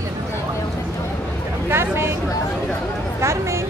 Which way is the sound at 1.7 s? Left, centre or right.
Right.